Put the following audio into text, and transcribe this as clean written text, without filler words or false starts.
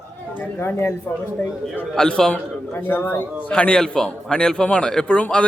അൽഫാം, honey അൽഫാം, honey അൽഫാമാണ് എപ്പോഴും. അത്.